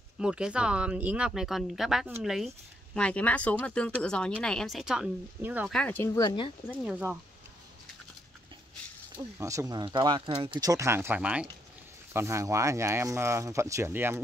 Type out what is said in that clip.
Một cái giò Ý Ngọc này, còn các bác lấy ngoài cái mã số mà tương tự giò như này, em sẽ chọn những giò khác ở trên vườn nhé, rất nhiều giò. Nói chung là các bác cứ chốt hàng thoải mái. Còn hàng hóa ở nhà em vận chuyển đi em.